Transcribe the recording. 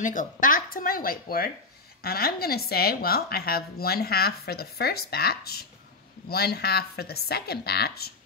I'm going to go back to my whiteboard and I'm going to say, well, I have 1/2 for the first batch, 1/2 for the second batch.